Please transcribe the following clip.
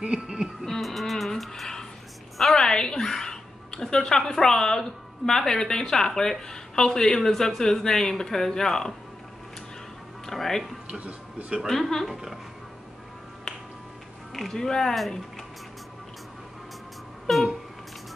Mm-mm. All right, let's go to Chocolate Frog. My favorite thing, chocolate. Hopefully it lives up to its name because y'all. All right. Is this it, right? Mm-hmm. Okay. You ready? Mm.